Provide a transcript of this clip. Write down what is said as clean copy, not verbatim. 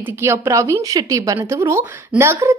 ವೇದಿಕೆಯ ಪ್ರವೀಣ್ ಶೆಟ್ಟಿ ಬನದವರು ನಗರದ.